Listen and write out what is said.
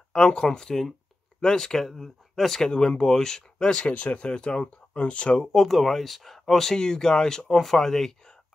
I'm confident. Let's get the win, boys. Let's get to the third down. And so otherwise, I'll see you guys on Friday.